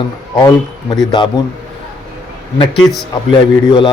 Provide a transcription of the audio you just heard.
ऑलमध्ये दाबून नक्कीच आपल्या व्हिडिओला.